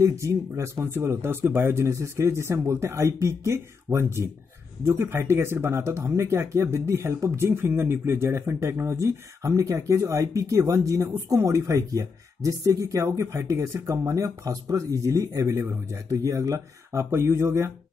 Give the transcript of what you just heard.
एक gene responsible होता है उसके बायोजेनेसिस के लिए, जिसे हम बोलते हैं IPK1 gene, जो कि फाइटिक एसिड बनाता है। तो हमने क्या किया, with the help of zinc finger nuclease ZFN technology, हमने क्या किया, जो IPK1 gene है उसको मॉडिफाई किया, जिससे कि क्या हो कि फाइटिक एसिड कम बने और phosphorus easily available हो जाए। तो ये अगला आपका यूज हो गया।